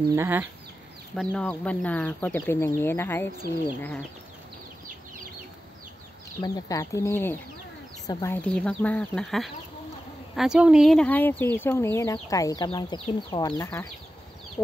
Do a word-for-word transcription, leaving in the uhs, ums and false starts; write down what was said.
นะคะ บ้านนอกบ้านนาก็จะเป็นอย่างนี้นะคะ เอฟ ซี นะคะ บรรยากาศที่นี่ สบายดีมากๆนะคะ อ่ะช่วงนี้นะคะ เอฟ ซี ช่วงนี้นะไก่กำลังจะขึ้นคอนนะคะ